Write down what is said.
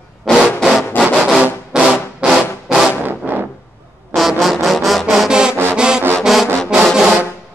(no speech)